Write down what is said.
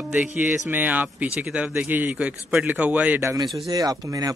देखिए इसमें आप पीछे की तरफ देखिए, इको एक्सपर्ट लिखा हुआ है, ये डायग्नोसिस है। आपको मैंने।